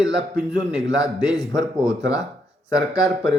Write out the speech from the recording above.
जिल्हा पिंजून निघाला, देशभर पोहोचला, सरकारपर्यंत.